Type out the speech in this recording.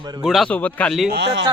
गुडासोबत खाल्ली.